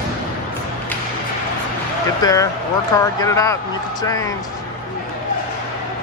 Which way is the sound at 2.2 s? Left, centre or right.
Centre.